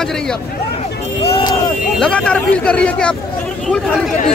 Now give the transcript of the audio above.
रही है, लगातार अपील कर रही है कि आप स्कूल खाली कर दीजिए।